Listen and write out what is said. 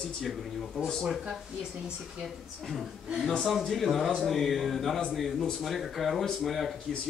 Я говорю, не вопрос. Сколько, если не секрет? На самом деле, на разные, ну, смотря какая роль, смотря какие съемки.